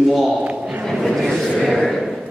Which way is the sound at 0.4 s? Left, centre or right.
Right.